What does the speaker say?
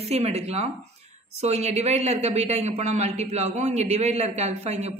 LCM எடுக்கலாம். So இங்கே டிவைடில் இருக்க பீட்டா இங்கே போனால் மல்டிபிள் ஆகும், இங்கே டிவைடில் இருக்க ஆல்ஃபா இங்கே.